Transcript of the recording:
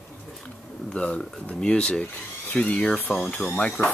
the music through the earphone to a microphone.